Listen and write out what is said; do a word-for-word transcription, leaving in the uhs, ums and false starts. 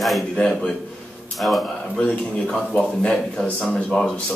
How you do that, but I, I really can't get comfortable off the net because Summer's balls are so.